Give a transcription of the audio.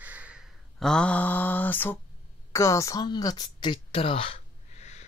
あー、そっか、3月って言ったら。